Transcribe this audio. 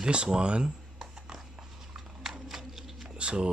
This one, so.